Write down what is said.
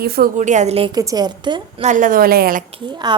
Beef കൂടി അതിലേക്ക് ചേർത്ത് നല്ലതുപോലെ ഇളക്കി. ആ